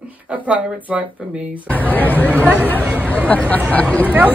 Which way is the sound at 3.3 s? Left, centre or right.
Left.